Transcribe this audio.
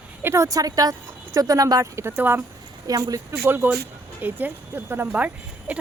এটা হচ্ছে আরেকটা 14 নাম্বার, এটাতেও আম, এই আমগুলো একটু গোল গোল। এই যে 14 নাম্বার, এটা।